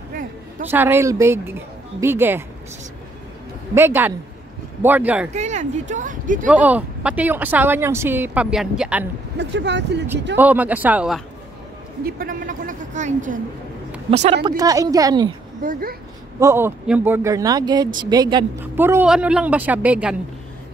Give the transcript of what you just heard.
Eh, Sa Rail Big Vegan Burger. Kailan? Dito? Dito? Oo, pati yung asawa niyang si Fabian diyan. Nagtrabaho sila dito? Oo, mag-asawa. Hindi pa naman ako nakakain dyan. Masarap pagkain diyan eh. Burger? Oo, yung burger nuggets, vegan. Puro ano lang ba siya, vegan.